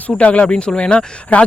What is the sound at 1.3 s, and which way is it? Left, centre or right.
Speech, left.